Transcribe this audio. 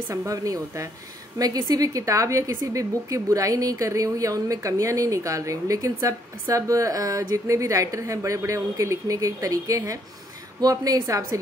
संभव नहीं होता है। मैं किसी भी किताब या किसी भी बुक की बुराई नहीं कर रही हूँ या उनमें कमियाँ नहीं निकाल रही हूँ, लेकिन सब जितने भी राइटर हैं बड़े बड़े, उनके लिखने के तरीके हैं, वो अपने हिसाब से।